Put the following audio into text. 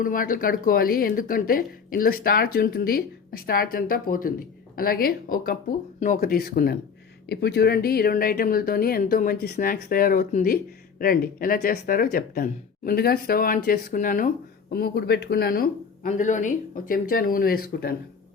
3 మాటలు కడుక్కోవాలి, ఎందుకంటే ఇందులో స్టార్చ్ ఉంటుంది, ఆ స్టార్చ్ అంతా పోతుంది. అలాగే ఒక కప్పు నూక తీసుకున్నాను. ఇప్పుడు చూడండి, ఈ రెండు ఐటెంలతోని ఎంతో మంచి స్నాక్స్ తయారవుతుంది. రండి ఎలా చేస్తారో చెప్తాను. ముందుగా స్టవ్ ఆన్ చేసుకున్నాను, మూకుడు పెట్టుకున్నాను. అందులోని ఒక చెంచా నూనె వేసుకుంటాను.